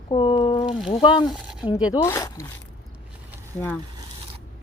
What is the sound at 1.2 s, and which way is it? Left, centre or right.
Speech, centre.